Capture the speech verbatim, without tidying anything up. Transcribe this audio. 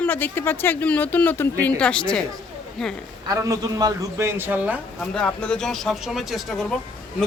আমরা দেখতে পাচ্ছি একদম নতুন নতুন প্রিন্ট আসছে। হ্যাঁ, আরো নতুন মাল ঢুকবে ইনশাল্লাহ। আমরা আপনাদের জন্য সবসময় চেষ্টা করব।